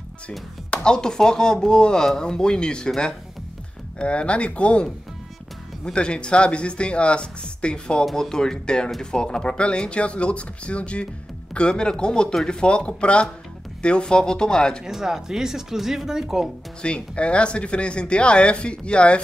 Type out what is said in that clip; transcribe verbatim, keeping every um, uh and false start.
Sim. Autofoco é uma boa, é um bom início, né? É, na Nikon, muita gente sabe, existem as que têm motor interno de foco na própria lente e as outras que precisam de câmera com motor de foco para ter o foco automático. Exato, isso é exclusivo da Nikon. Sim, é essa a diferença entre A F e A F.